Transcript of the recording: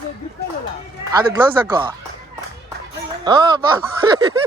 ಅದು ಗ್ಲೌಸ್ ಹಾಕೋ. ಬಾ.